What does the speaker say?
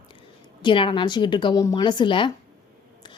என்னடா நினச்சிக்கிட்டு இருக்க உன் மனசில்?